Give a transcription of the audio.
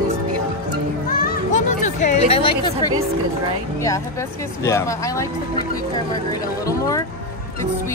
Yeah. Paloma's okay. I like the hibiscus, right? Yeah, hibiscus Paloma. I like the prickly pear margarita a little more. It's sweet.